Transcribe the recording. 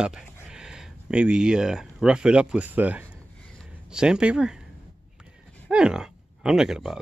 Up. Maybe rough it up with sandpaper? I don't know. I'm not going to bother.